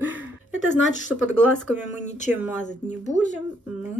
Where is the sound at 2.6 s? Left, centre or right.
Centre.